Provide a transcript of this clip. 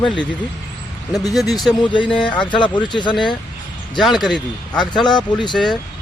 લીધી હતી અને બીજે દિવસે હું જઈને આગથળા પોલીસ સ્ટેશને જાણ કરી હતી. આગથળા પોલીસે